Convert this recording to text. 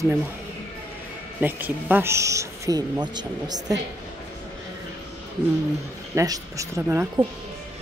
Uzmemo neki baš fin, moćan luster. Nešto, pošto nam je onako.